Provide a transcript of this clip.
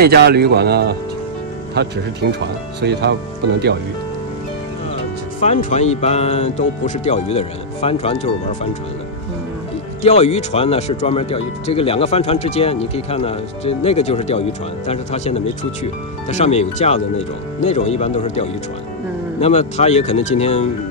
那家旅馆呢，它只是停船，所以它不能钓鱼。帆船一般都不是钓鱼的人，帆船就是玩帆船的。钓鱼船呢是专门钓鱼。这个两个帆船之间，你可以看呢，那个就是钓鱼船，但是它现在没出去，它上面有架子那种，那种一般都是钓鱼船。那么它也可能今天。